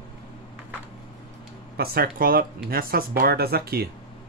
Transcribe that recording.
Passar cola nessas bordas aqui.